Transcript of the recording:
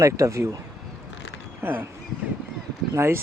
একটা ভিউ, হ্যাঁ, নাইস।